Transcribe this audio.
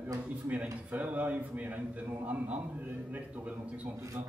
Jag informerar inte föräldrar, jag informerar inte någon annan rektor eller någonting sånt, utan